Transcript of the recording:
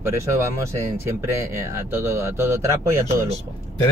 Por eso vamos siempre a todo trapo y a todo lujo.